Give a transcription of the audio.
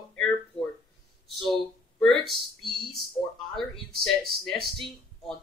Airport, so birds, bees, or other insects nesting on